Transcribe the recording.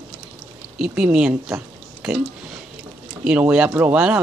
Y pimienta, ¿ok? Y lo voy a probar a